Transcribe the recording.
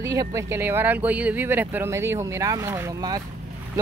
Dije pues que le llevara algo ahí de víveres, pero me dijo, mira, mejor lo más.